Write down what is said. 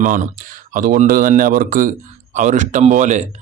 അതുകൊണ്ട് തന്നെ അവർക്ക് അവരിഷ്ടം പോലെ.